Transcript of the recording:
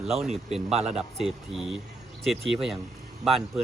ลาวนี่เป็นบ้านระดับเศรษฐี เศรษฐีเพราะหยัง บ้านเพิ่น